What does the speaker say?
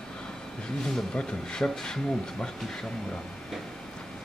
There's even the button, set smooth, must be somewhere.